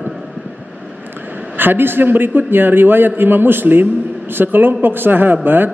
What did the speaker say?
Hadis yang berikutnya riwayat Imam Muslim, sekelompok sahabat.